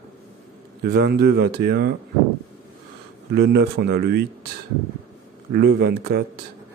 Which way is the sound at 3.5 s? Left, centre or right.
Right.